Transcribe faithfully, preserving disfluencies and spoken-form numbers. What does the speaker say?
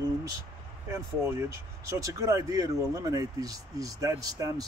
Blooms and foliage. So it's a good idea to eliminate these, these dead stems.